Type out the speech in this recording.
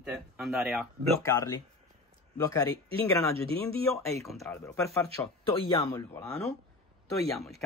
Andare a bloccarli, bloccare l'ingranaggio di rinvio e il contralbero. Per far ciò togliamo il volano, togliamo il